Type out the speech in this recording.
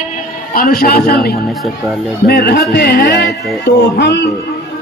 अनुशासन होने से पहले में रहते हैं तो हम।